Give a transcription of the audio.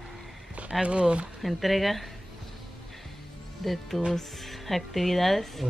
Hago entrega de tus actividades.